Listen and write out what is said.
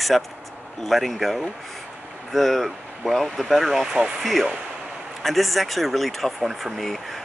Accept letting go, the better off I'll feel. And this is actually a really tough one for me.